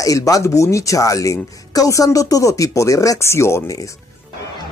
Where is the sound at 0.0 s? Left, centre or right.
Left.